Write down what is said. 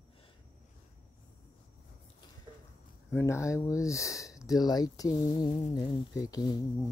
When I was delighting and picking.